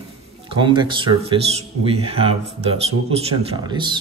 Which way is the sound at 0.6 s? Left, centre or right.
Centre.